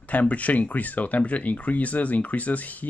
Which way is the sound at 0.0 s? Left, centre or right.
Left.